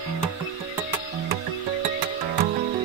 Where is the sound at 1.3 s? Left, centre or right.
Right.